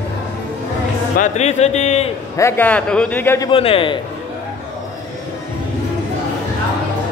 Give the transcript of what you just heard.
Patrícia de regata, Rodrigo é de boné.